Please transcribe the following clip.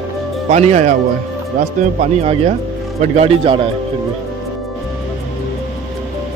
पानी आया हुआ है, रास्ते में पानी आ गया, बट गाड़ी जा रहा है फिर भी।